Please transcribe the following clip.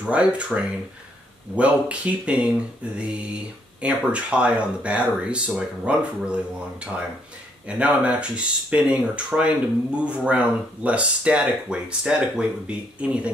Drivetrain while keeping the amperage high on the batteries so I can run for a really long time. And now I'm actually spinning or trying to move around less static weight. Static weight would be anything.